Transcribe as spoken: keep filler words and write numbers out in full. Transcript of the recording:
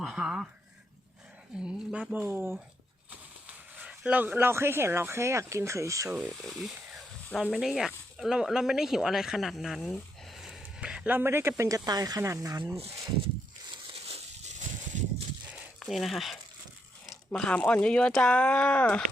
อืมบ้าโบ เราเราแค่เห็นเราแค่อยากกินเฉยๆ เราไม่ได้อยากเราเราไม่ได้หิวอะไรขนาดนั้น เราไม่ได้จะเป็นจะตายขนาดนั้น นี่นะคะ มะขามอ่อนเยอะๆจ้า